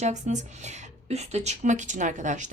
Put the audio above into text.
Üste çıkmak için arkadaşlar.